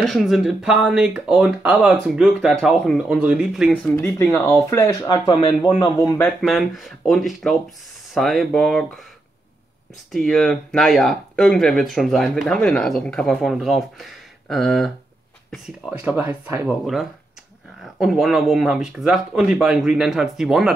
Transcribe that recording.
Menschen sind in Panik und aber zum Glück, da tauchen unsere Lieblinge auf. Flash, Aquaman, Wonder Woman, Batman und ich glaube Cyborg, Steel. Naja, irgendwer wird es schon sein. Wen haben wir denn also auf dem Cover vorne drauf? Ich glaube, er heißt Cyborg, oder? Und Wonder Woman habe ich gesagt. Und die beiden Green Lanterns, die Wonder